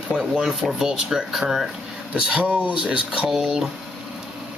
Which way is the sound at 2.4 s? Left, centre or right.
Right.